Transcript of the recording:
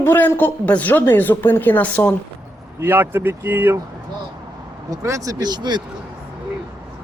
Буренко без жодної зупинки на сон. Як тобі Київ? Ну, в принципі, швидко.